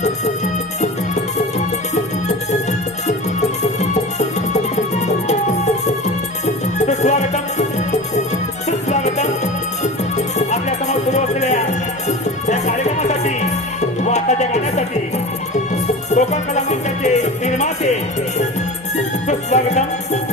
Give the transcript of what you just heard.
सुस्वागतम, सुस्वागतम. आपल्या समोर सुरू असलेल्या या कार्यक्रमासाठी व आताच्या गाण्यासाठी कोकण कला मंचाचे निर्माते, सुस्वागतम.